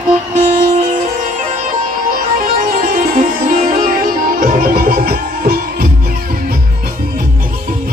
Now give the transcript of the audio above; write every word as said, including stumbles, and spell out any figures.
(no speech)